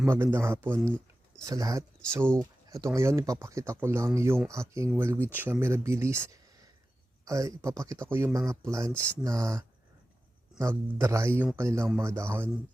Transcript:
Magandang hapon sa lahat. So, ito ngayon, ipapakita ko lang yung aking Welwitschia Mirabilis. Ipapakita ko yung mga plants na nag-dry yung kanilang mga dahon.